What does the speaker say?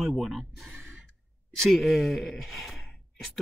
Muy bueno. Sí, esto.